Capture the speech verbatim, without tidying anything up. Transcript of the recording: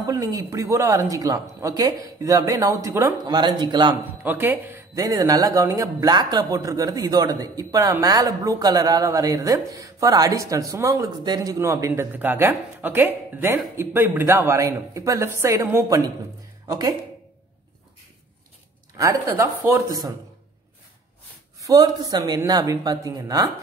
நீங்க இப்படி கூட வரைஞ்சிக்கலாம். ஓகே, இது அப்படியே நவுத்தி கூட வரைஞ்சிக்கலாம். ஓகே, தென் இதை நல்லா கவனிங்க, பிளாக்ல போட்டிருக்கிறது இதோடது. இப்போ நான் மேல ப்ளூ கலரால வரைகிறது ஃபார் அடிஷ்னல், சும்மா உங்களுக்கு தெரிஞ்சுக்கணும் அப்படின்றதுக்காக. ஓகே, தென் இப்போ இப்படிதான் வரையணும். இப்போ left side move பண்ணிக்கணும். ஓகே, அடுத்ததா fourth some. Fourth some என்ன அப்படின்னு பார்த்தீங்கன்னா,